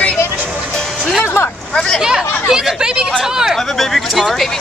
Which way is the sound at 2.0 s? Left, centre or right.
Centre.